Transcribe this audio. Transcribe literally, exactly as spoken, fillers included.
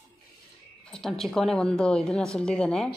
First ನಮ್ಮ ಚಿಕ್ಕವನೇ ಒಂದು ಇದನ್ನು ಸುಲಿದಿದ್ದಾನೆ.